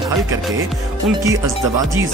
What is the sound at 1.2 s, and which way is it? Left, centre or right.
Speech, centre.